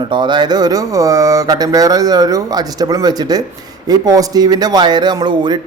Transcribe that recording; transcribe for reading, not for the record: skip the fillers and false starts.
കേട്ടോ. അതായത് ഒരു കട്ടിംഗ് പ്ലെയർ ഒരു അഡ്ജസ്റ്റബിളും വെച്ചിട്ട് ഈ പോസിറ്റീവിന്റെ വയറ് നമ്മൾ ഊരിട്ട്.